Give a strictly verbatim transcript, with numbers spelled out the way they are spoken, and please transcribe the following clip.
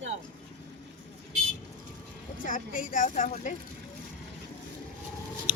চারটেই দাও তাহলে।